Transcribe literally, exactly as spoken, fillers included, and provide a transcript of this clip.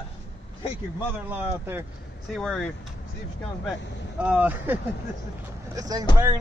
Take your mother-in-law out there, see where you, see if she comes back. Uh, this, this thing's very